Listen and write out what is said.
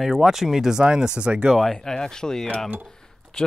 Now you're watching me design this as I go. I actually just